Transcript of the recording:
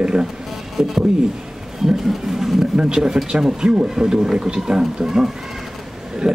E poi non ce la facciamo più a produrre così tanto, no? La